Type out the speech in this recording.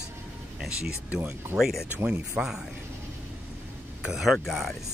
And she's doing great at 25. Because her God is